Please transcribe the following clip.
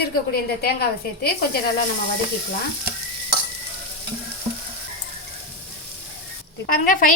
இருக்கக்கூடிய இந்த தேங்காவை சேர்த்து கொஞ்சம் நல்லா நம்ம வதக்கிக்கலாம். பாருங்கள், 5